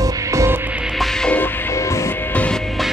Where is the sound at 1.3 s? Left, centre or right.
Left.